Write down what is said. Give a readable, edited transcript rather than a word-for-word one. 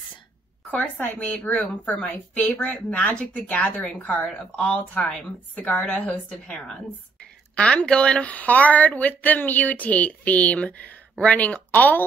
Of course, I made room for my favorite Magic the Gathering card of all time, Sigarda, Host of Herons. I'm going hard with the mutate theme, running all